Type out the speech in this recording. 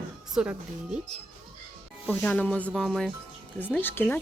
49. Поглянемо з вами знижки на